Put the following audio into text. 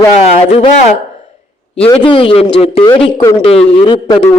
அதுவா எது என்று தேடிக்கொண்டே இருப்பது.